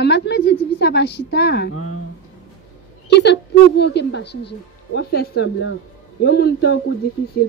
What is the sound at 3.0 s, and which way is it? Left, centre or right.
A woman's voice, left.